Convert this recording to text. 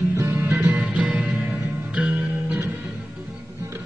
(no speech)